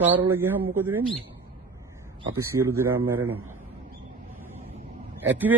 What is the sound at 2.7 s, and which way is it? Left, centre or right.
Speech, centre.